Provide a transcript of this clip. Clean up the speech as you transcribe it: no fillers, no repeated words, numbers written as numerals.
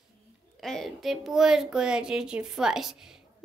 Depois, quando a gente faz.